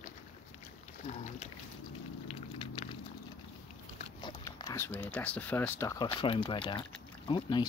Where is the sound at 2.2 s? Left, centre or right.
Left.